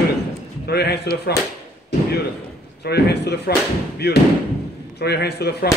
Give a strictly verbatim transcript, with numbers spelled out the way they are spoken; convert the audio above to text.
Beautiful. Throw your hands to the front. Beautiful. Throw your hands to the front. Beautiful. Throw your hands to the front.